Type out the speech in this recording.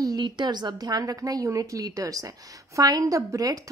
Litres, अब ध्यान रखना यूनिट लीटर्स है। Find the breadth.